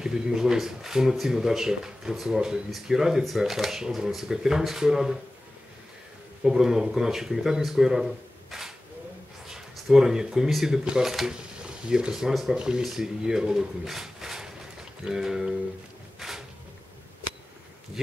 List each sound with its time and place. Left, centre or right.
0.0 s speech: centre
6.4 s speech: centre
9.8 s speech: centre
11.3 s speech: centre
12.5 s speech: centre
12.8 s speech: centre
16.2 s a sound: centre